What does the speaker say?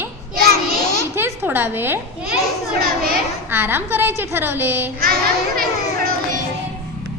तिथेच थोडा वेळ आराम करायचे ठरवले. आराम करायचे ठरवले.